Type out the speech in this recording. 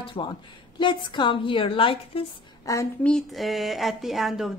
One. Let's come here like this and meet at the end of.